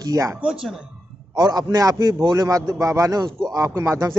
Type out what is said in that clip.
किया? कुछ नहीं। और अपने आप ही भोले बाबा ने उसको आपके माध्यम से।